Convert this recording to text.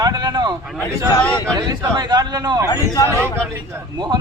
దాడులను, జర్నలిస్టులపై దాడులను. మోహన్.